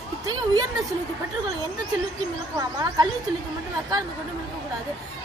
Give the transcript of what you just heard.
இத்தகைய உயர்ந்த செல்வத்தை பெற்றுக்கொள்ள எந்த செல்வத்தையும் இழக்கலாம், ஆனால் கல்வி செல்வத்தை மட்டும் எக்காரணத்தை கொண்டும் இழக்கக்கூடாது.